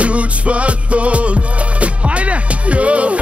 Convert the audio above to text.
Du çfarë thon? Hajde! Jo.